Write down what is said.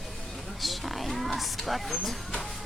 Shine Muscat.